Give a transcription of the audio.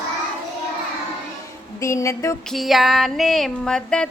દીન દુખિયાને મદદ.